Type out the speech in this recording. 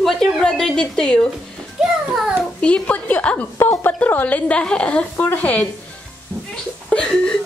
What your brother did to you? Go! He put you a Paw Patrol in the forehead.